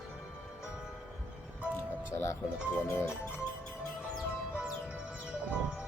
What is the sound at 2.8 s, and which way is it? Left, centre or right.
Speech, left.